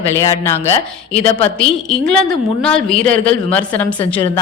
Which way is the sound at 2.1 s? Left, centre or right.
Centre.